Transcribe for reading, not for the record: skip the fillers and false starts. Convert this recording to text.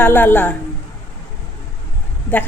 লা লা। দেখা।